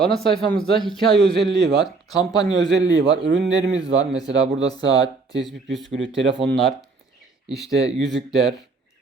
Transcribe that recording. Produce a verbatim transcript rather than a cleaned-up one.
Ana sayfamızda hikaye özelliği var. Kampanya özelliği var. Ürünlerimiz var. Mesela burada saat, tespih püskülü, telefonlar, işte yüzükler.